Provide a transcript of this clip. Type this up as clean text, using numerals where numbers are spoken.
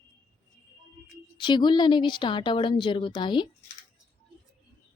చిగుళ్ళు అనేవి స్టార్ట్ అవ్వడం జరుగుతాయి.